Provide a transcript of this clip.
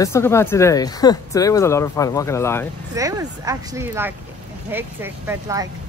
Let's talk about today. Today was a lot of fun, I'm not gonna lie. Today was actually like hectic, but like